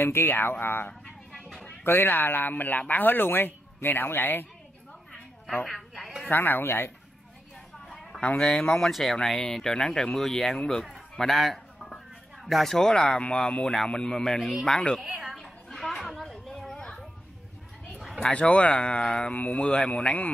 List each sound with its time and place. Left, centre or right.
0.0 s speech: left
5.7 s a sound: centre
6.3 s speech: left
7.9 s a sound: centre
8.4 s a man's voice: left
8.9 s speech: centre
10.6 s a man's voice: left
11.1 s a sound: centre
12.4 s speech: centre
12.7 s a man's voice: centre
15.7 s children playing: centre
18.3 s a man's voice: left
19.3 s a man's voice: left